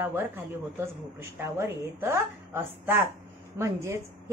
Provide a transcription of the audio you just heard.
वर खाली होतच भूपृष्ठावर येत असतात. म्हणजेच.